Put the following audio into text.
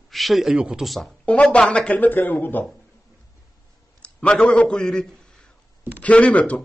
Shay ayuu ku tusaa, uma baahna kelmad kale in lagu daro. Marka wuxuu ku yidhi kelimatun.